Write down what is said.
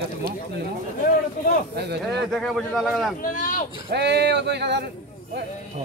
দেখে বসে।